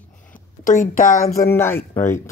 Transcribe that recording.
Three times a night, right?